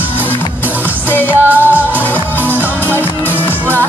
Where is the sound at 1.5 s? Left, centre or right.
Right.